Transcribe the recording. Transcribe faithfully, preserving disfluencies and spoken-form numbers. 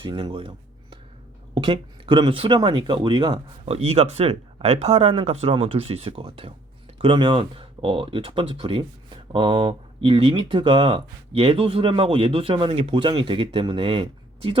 수 있는 거예요. 오케이? 그러면 수렴하니까 우리가 어, 이 값을 알파라는 값으로 한번 둘 수 있을 것 같아요. 그러면 어, 이거 첫 번째 풀이 어, 이 limit가 얘도 수렴하고 얘도 수렴하는 게 보장이 되기 때문에 찢어.